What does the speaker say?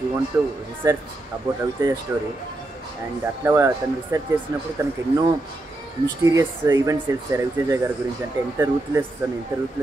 He want to research about Ravi Teja story. And అట్లా తను research చేసినప్పుడు తనకి ఎన్నో మిస్టీరియస్ ఈవెంట్స్ తెలుస్తాయి రవితేజ గారి గురించి. అంటే ఎంత రూత్లెస్ తను, ఎంత రూత్లెస్.